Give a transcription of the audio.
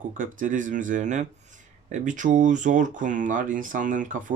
Kapitalizm üzerine. Birçoğu zor konular, insanların kafa